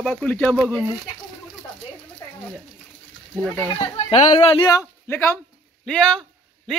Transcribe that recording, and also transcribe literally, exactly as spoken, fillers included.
കുളിക്കാൻ പോകുന്നു. Leo, Leo, come. Leo.